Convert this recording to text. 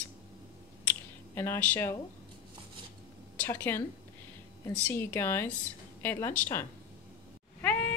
And I shall tuck in and see you guys at lunchtime. Hey!